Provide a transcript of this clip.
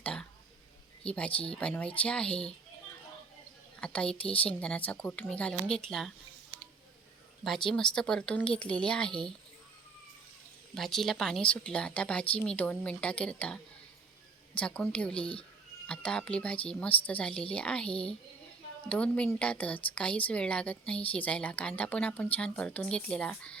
आता ही भाजी बनवायची आहे. आता इथे शेंगदाण्याचा कूट मी घालून घेतला. भाजी मस्त परतून घेतलेली आहे. भाजीला पाणी सुटलं. आता भाजी मी 2 मिनटाकरिता झाकून ठेवली. आता आपली भाजी मस्त झालेली आहे. 2 मिनटातच, काहीच वेळ लागत नाही शिजायला. कांदा पण आपण छान परतून घेतलेला.